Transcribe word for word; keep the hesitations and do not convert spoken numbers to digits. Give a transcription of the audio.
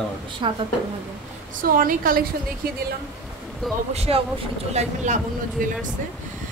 সাতাত্তর হাজার। সো অনেক কালেকশন দেখিয়ে দিলাম, তো অবশ্যই অবশ্যই চলে আসবেন লাবণ্য জুয়েলার্সে।